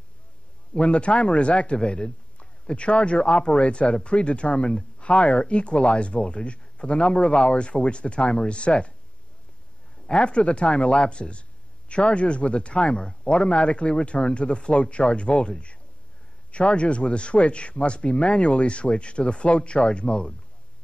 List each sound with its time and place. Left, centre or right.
0.7 s speech: left
1.8 s a man's voice: left
10.0 s speech: left
16.5 s speech: left